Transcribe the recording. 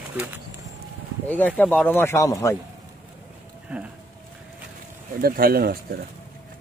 এই গাছটা 12 মাস আম হয়। হ্যাঁ, এটা থাইল্যান্ড হস্তেরা।